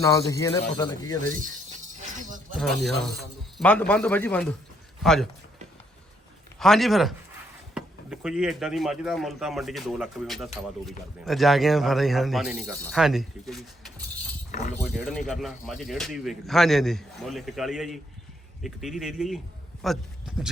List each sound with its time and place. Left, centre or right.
0.0 s speech: centre
2.1 s a sound: right
2.6 s speech: centre
6.6 s speech: centre